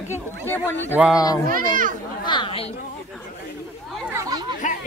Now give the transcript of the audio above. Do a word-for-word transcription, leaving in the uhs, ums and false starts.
Qué bonito. Wow. Ay.